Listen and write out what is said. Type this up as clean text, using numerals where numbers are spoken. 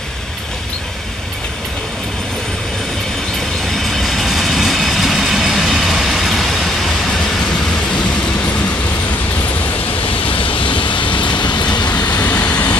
(no speech)